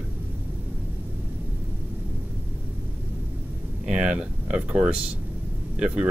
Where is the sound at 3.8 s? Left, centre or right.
Centre.